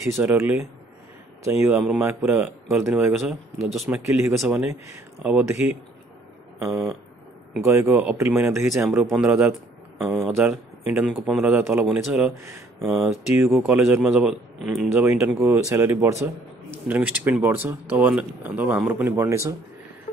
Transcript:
सरहरूले चाहिँ यो हाम्रो माग पुरा गरिदिनु भएको छ। जसमा के लेखेको छ भने अबदेखि गएको अप्रिल महिनादेखि चाहिँ हाम्रो 15,000 इन्टर्नको 15,000 तलब हुनेछ र टियुको कलेजहरूमा जब इन्टर्नको स्यालेरी बढ्छ, इन्टर्नको स्टिपेन्ड बढ्छ, तब हाम्रो पनि बढ्नेछ।